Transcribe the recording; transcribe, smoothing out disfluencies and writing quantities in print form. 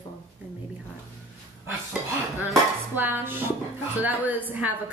And maybe hot. That's so hot. I'm gonna splash. So that was half a